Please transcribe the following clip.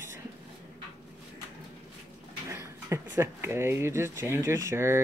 It's okay. You just change your shirt.